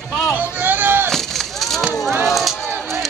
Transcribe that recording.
Come on.